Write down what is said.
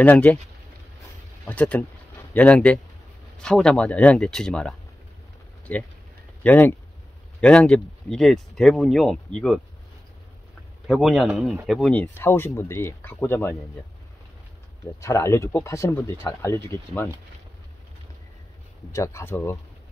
영양제 어쨌든 영양제 사오자마자 영양제 주지 마라. 예? 영양제 이게 대부분이요. 이거 베고니아는 대부분이 사오신 분들이 갖고 오자마자 이제 잘 알려주고 파시는 분들이 잘 알려주겠지만 진짜 가서.